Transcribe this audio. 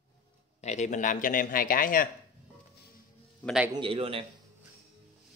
Này thì mình làm cho anh em hai cái ha. Bên đây cũng vậy luôn em.